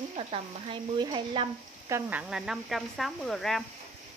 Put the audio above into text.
Là tầm 20 25, cân nặng là 560 g.